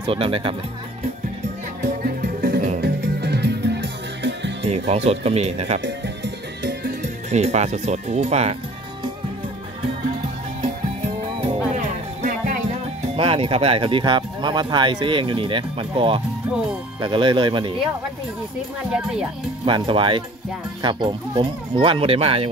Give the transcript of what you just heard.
สดนำเลยครับ นี่ของสดก็มีนะครับ นี่ปลาสดๆ อู้ ปลา โอ้ มาใกล้เนาะ มานี่ครับ ได้ครับ ดีครับ มาถ่ายซะเองอยู่นี่เนี่ย มันกอ โอ้ แล้วก็เลยมานี่ เดี๋ยววันที่ 20 เฮือนยายเตี้ย บ้านสวาย จ้ะ ครับผม ผมหมู่บ้านบ่ได้มายัง